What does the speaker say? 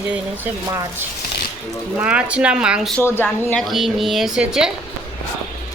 এনেছে মাছ, মাছ না মাংস জানি না কি নিয়ে এসেছে।